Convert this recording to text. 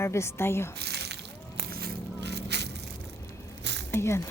Harvest tayo. Ayan.